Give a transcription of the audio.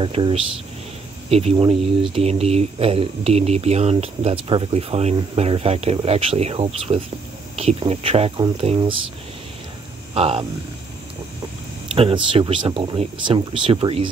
Characters. If you want to use D&D Beyond, that's perfectly fine. Matter of fact, it actually helps with keeping a track on things. And it's super simple, super easy.